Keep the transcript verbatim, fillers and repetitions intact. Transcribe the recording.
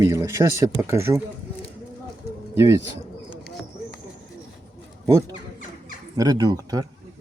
Зараз я покажу. Дивіться. От редуктор.